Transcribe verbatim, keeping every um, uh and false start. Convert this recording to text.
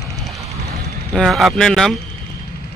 আপনার নাম?